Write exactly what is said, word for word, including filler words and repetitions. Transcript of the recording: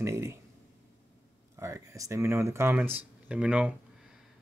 eighty. All right, guys, let me know in the comments. Let me know.